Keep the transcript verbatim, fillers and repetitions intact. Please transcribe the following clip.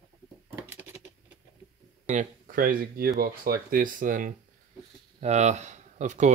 A crazy gearbox like this, then uh, of course.